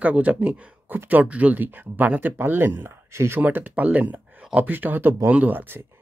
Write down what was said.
কাগজ আপনি খুব চটজলদি বানাতে পারলেন না, সেই সময়টাতে পারলেন না, অফিসটা হয়তো বন্ধ আছে।